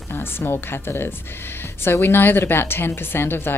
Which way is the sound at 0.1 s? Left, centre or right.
Left.